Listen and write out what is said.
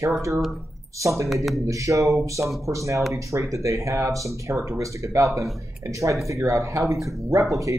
Character, something they did in the show, some personality trait that they have, some characteristic about them, and tried to figure out how we could replicate.